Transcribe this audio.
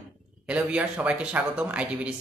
Hello viewer, সবাইকে স্বাগতম ITBD.